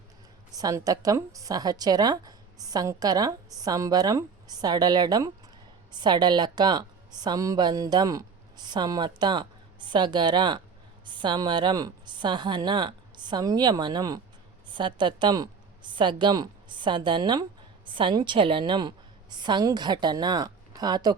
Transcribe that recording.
సంతకం, సహచర, సంకర, సంబరం, సడలడం, సడలక, సంబంధం, సమత, సగర, సమరం, సహన, సంయమనం, సతతం, సగం, సదనం, సంచలనం, సంఘటన.